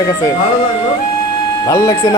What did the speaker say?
কাছে? ভালো লাগলো। ভালো লাগছে না?